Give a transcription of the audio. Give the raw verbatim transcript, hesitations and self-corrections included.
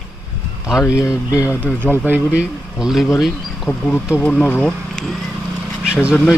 ইয়ে, জলপাইগুড়ি হলদিবাড়ি খুব গুরুত্বপূর্ণ রোড, সেজন্যই।